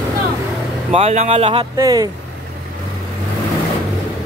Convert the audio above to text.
Mahal na nga lahat eh.